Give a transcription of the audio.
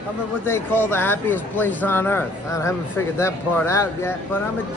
I'm at what they call the happiest place on earth. I haven't figured that part out yet, but I'm at